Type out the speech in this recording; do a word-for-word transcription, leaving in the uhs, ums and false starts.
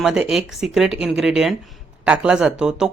मध्ये एक secret ingredient टाकला जातो, तो.